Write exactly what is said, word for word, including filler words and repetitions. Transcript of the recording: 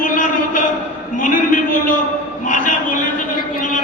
बोलणार नव्हतं म्हणून मी बोललो. माझ्या बोलण्याचा जर कोणाला.